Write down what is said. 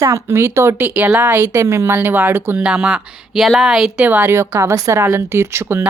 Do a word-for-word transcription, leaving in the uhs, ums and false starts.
మీతోటి ఎలా అయితే మిమ్మల్ని వాడుకుందామా, ఎలా అయితే వారి యొక్క అవసరాలను తీర్చుకుందాం.